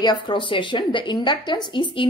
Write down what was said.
Area of cross section, the inductance is